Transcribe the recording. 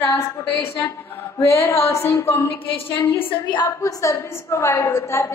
Transportation, warehousing, communication, ये सभी आपको सर्विस प्रोवाइड होता है।